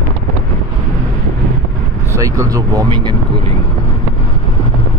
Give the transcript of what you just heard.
Cycles of warming and cooling.